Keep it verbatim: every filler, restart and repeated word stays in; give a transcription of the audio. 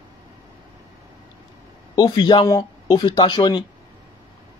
Ó fi ya wọn, ó fi taṣọ ni.